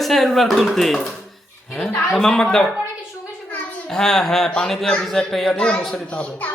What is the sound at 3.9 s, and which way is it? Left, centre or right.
Speech, centre.